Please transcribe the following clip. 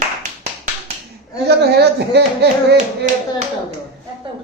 কি যেন হেরেছে। একটা।